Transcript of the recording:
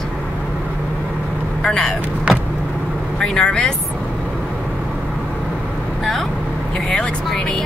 Or no? Are you nervous? No? Your hair looks pretty.